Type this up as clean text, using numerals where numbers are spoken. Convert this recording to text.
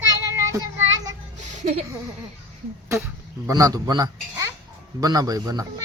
बना तू बना, बना भाई बना।